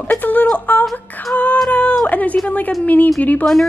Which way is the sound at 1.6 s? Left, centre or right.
Left.